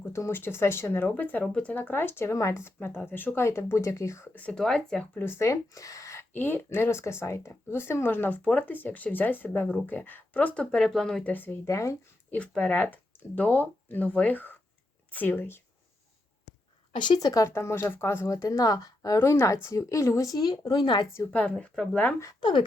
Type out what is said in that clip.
Тому що все, що не робиться, робиться на краще. Ви маєте запам'ятати. Шукайте в будь-яких ситуаціях плюси і не розкисайте. З усім можна впоратися, якщо взяти себе в руки. Просто переплануйте свій день і вперед до нових цілей. А ще ця карта може вказувати на руйнацію ілюзії, руйнацію певних проблем та